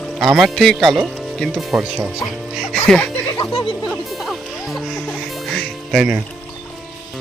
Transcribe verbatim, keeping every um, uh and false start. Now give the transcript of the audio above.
আমার থেকে কালো কিন্তু ফর্সা আছে, তাই না?